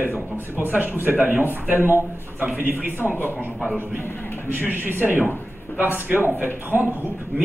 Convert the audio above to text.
Ans. Donc c'est pour ça que je trouve cette alliance tellement... Ça me fait des frissons encore quand j'en parle aujourd'hui. Je suis sérieux, hein, parce que en fait, 30 groupes.